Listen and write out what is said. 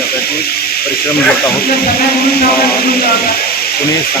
परिश्रम घेत आहोत. पुणे.